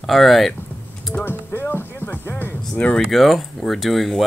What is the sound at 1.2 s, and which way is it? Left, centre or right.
Music, left.